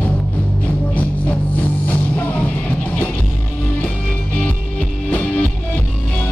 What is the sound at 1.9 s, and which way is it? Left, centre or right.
Music, left.